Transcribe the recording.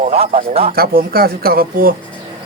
เนาะบัดนี้เนาะ ครับผม 99 ครับปู